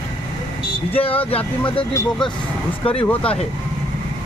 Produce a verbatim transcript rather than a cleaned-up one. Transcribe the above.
विजय जातीमध्ये जी बोगस घुसखोरी होत आहे.